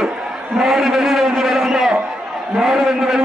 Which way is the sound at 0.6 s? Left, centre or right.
Centre.